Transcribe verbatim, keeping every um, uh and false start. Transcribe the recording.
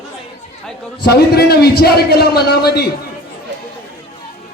सावित्रीनं विचार केला मनामध्ये.